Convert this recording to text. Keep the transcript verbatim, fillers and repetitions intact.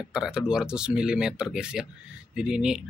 Atau dua ratus milimeter guys ya. Jadi ini.